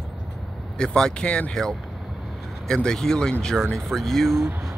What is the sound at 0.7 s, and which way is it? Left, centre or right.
Speech, centre.